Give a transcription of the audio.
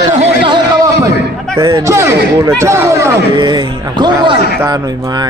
Técnico Chelo también, a Tano y más.